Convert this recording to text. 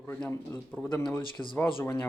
Доброго дня. Проведемо невеличке зважування.